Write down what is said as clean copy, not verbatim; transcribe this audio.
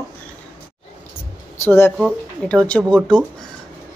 So দেখো, এটা হচ্ছে ভটু।